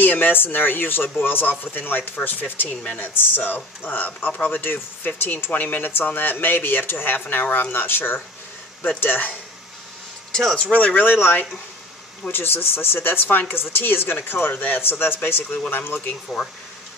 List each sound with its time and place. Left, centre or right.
0.0 s a man's voice: left
2.7 s speech: left
3.0 s a man's voice: left
5.5 s a man's voice: left
10.3 s speech: centre
10.6 s speech: left
11.1 s speech: left